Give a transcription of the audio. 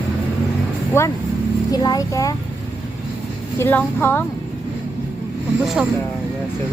อ้วนกินอะไรแก กินรองท้อง คุณผู้ชม จะแวะเซ